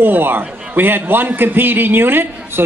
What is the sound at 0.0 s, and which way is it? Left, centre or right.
A man's voice, right.